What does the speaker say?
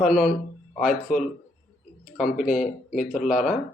ఆయిత్ఫుల్ company మిత్రులారా.